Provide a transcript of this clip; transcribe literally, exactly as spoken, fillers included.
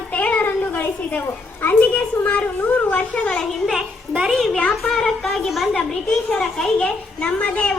ಏಳರಂದು ಗಳಿಸಿದೆವು. ಅಂದಿಗೆ ಸುಮಾರು ನೂರು ವರ್ಷಗಳ ಹಿಂದೆ ಬರೀ ವ್ಯಾಪಾರಕ್ಕಾಗಿ ಬಂದ ಬ್ರಿಟಿಷರ ಕೈಗೆ ನಮ್ಮದೇ.